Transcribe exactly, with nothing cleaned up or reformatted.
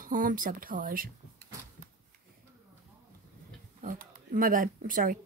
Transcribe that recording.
Tom Sabotage. Oh, my bad. I'm sorry.